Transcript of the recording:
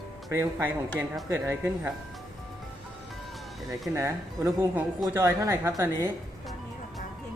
เปลวไฟของเทียนครับเกิดอะไรขึ้นครับ เกิดอะไรขึ้นนะ อุณหภูมิของครูจอยเท่าไหร่ครับตอนนี้ ตอนนี้เหรอคะเพียง